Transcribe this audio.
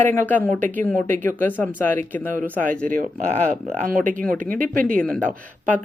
കാര്യങ്ങൾക്ക് അങ്ങോട്ടേക്കും ഇങ്ങോട്ടേക്കും ഒക്കെ സംസാരിക്കുന്ന ഒരു സാഹചര്യം, അങ്ങോട്ടേക്കും ഇങ്ങോട്ടേക്കും ഡിപ്പെൻഡ് ചെയ്യുന്നുണ്ടാവും.